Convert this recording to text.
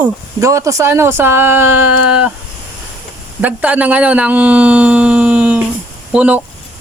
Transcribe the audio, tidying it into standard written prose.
Gawa to sa ano, sa dagta ng ano, ng puno.